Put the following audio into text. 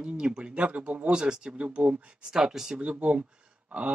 Ни были, да, в любом возрасте, в любом статусе, в любом